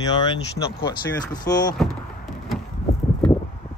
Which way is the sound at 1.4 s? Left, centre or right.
Centre.